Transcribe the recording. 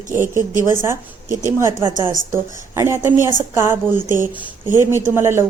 एक एक दिवस हा किती महत्त्वाचा असतो. आणि आता मी असं का बोलते हे मी तुम्हाला.